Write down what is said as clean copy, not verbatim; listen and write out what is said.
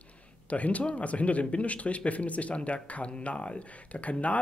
Dahinter, also hinter dem Bindestrich, befindet sich dann der Kanal. Der Kanal